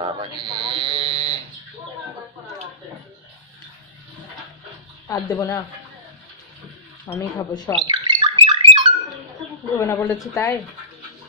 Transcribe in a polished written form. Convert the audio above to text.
আর দেবো না, আমি খাবো সব। দেবো না বলেছি তাই।